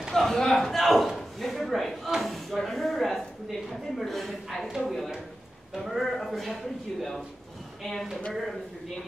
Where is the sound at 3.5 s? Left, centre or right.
Centre.